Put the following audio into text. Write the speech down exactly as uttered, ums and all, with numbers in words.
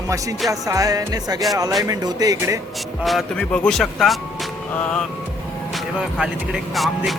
मशीनच्या सहाय्याने सगळ्या अलाइनमेंट होते इकडे. अ, तुम्ही बघू शकता. अ, हे बघा, खाली तिकडे काम देखील.